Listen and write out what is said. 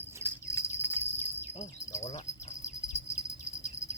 โดนละ